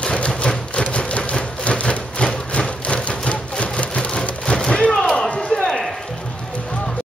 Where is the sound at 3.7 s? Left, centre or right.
Left.